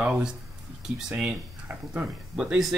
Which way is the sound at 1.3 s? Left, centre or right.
Centre.